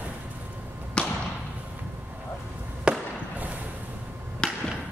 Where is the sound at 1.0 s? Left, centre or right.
Centre.